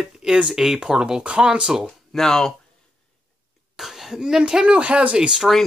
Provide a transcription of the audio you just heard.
It is a portable console. Now, Nintendo has a strange